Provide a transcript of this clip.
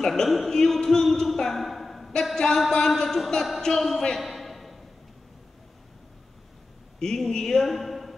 Là đấng yêu thương chúng ta, đã trao ban cho chúng ta trọn vẹn ý nghĩa.